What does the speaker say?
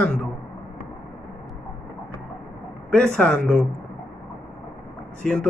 Pesando